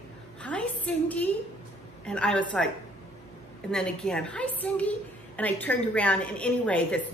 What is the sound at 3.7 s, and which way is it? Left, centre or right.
A woman's voice, centre.